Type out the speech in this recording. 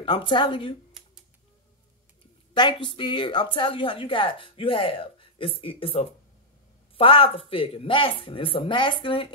I'm telling you. Thank you, Spirit. I'm telling you, you have. It's a father figure, masculine. It's a masculine.